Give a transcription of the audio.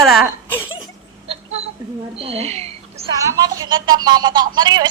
కదా. చాలా మాటలు వినొద్దమ్మా. మరి.